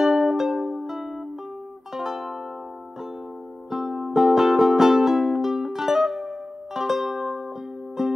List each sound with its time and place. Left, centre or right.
0.0 s music: centre
3.7 s music: centre